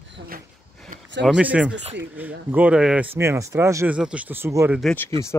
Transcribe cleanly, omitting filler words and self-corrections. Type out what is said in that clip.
Ali mislim, Samo še nismo stigli, da. Gore je smjena straže, zato što su gore dečki i sad.